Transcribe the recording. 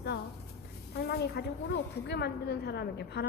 당나귀 가죽으로 북을 만드는 사람에게.